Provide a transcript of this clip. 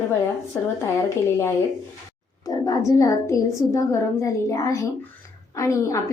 वळ्या सर्व तयार केलेल्या आहेत. तर बाजूला तेलसुद्धा गरम झालेले आहे आणि.